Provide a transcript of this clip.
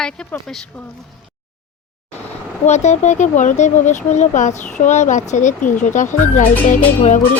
পার্কে প্রবেশ করব। ওয়াটার পার্কে বড়দের প্রবেশ মূল্য 500 আর বাচ্চাদের 300। তার সাথে ড্রাই পার্কে ঘোরাঘুরি।